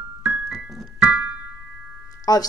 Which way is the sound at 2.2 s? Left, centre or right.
Left.